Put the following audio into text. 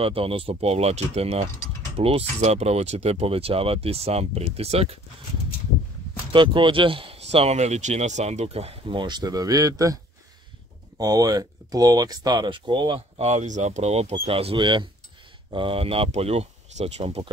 Odnosno povlačite na plus, zapravo ćete povećavati sam pritisak. Takođe, sama veličina sanduka možete da vidite. Ovo je plovak stara škola, ali zapravo pokazuje napolju, sad ću vam pokazati.